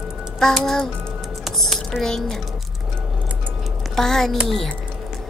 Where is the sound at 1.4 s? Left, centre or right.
Centre.